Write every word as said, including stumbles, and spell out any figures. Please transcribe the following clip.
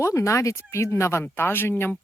Навіть під навантаженням.